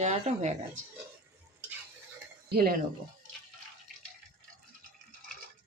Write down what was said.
যাওয়াটা হয়ে গেছে, ঢেলে নেবো।